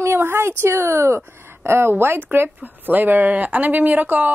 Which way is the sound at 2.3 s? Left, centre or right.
Right.